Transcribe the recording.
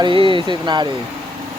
တွေစေတနာတွေ။